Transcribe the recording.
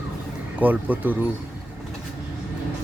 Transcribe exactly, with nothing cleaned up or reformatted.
কল্পতরু।